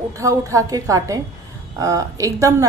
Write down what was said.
उठा उठा के काटें, एकदम ना।